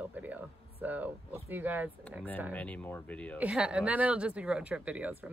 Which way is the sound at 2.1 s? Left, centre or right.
Centre.